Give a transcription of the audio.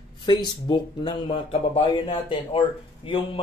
Facebook ng mga kababayan natin or yung